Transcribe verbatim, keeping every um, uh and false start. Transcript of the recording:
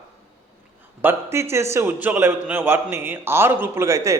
భర్తీ చేసే ఉద్యోగాలు ఏవైతున్నాయో వాటిని ఆరు గ్రూపులుగా అయితే.